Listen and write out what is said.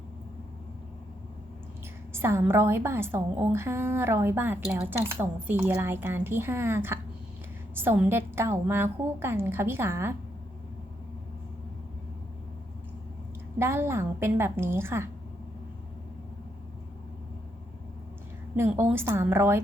300 บาท 2 องค์ 500 บาทแล้วจัดส่งฟรีรายการที่ 5 ค่ะ สมเด็จเก่ามาคู่กันค่ะพี่ขา ด้านหลังเป็นแบบนี้ค่ะ 1 องค์ 300